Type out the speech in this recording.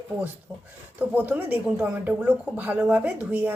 পোস্ত। তো প্রথমে দেখুন টমেটোগুলো খুব ভালোভাবে ধুয়ে।